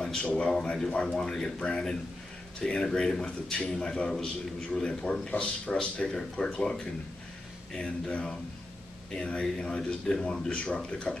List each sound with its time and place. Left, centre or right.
0.4 s a man's voice: centre